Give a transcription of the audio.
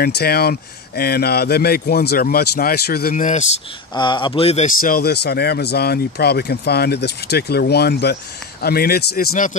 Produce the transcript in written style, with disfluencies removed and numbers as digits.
In town, and they make ones that are much nicer than this. I believe they sell this on Amazon. You probably can find it, this particular one, but I mean, it's nothing.